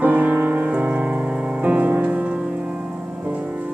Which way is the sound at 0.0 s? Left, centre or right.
Right.